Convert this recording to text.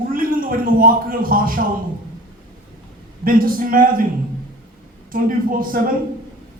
ഉള്ളിൽ നിന്ന് വരുന്ന വാക്കുകൾ ഹാർഷാവുന്നു. Then just imagine 24/7.